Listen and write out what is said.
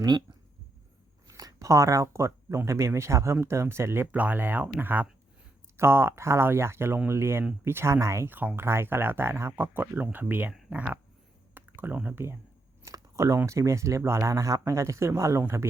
นี้ พอเรากดลงทะเบียนวิชาเพิ่มเติมเสร็จเรียบร้อยแล้วนะครับ ก็ถ้าเราอยากจะลงเรียนวิชาไหนของใครก็แล้วแต่นะครับ ก็กดลงทะเบียนนะครับ กดลงทะเบียน กดลงทะเบียนเสร็จเรียบร้อยแล้วนะครับ มันก็จะขึ้นว่าลงทะเบียน